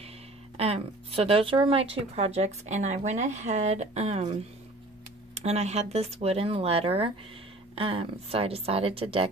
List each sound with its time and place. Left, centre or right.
0.6 s a woman's voice: right